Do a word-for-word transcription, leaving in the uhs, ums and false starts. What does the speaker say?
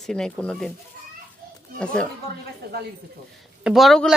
নাই কোনোদিন। আচ্ছা, বড়গুলা।